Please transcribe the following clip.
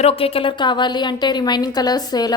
ఒకే colour కావాలి అంటే remaining colours ఎలా?